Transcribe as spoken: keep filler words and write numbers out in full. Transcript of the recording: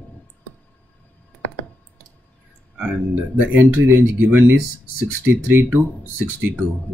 And the entry range given is sixty-three to sixty-two.